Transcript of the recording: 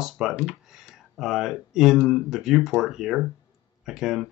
Button in the viewport here, I can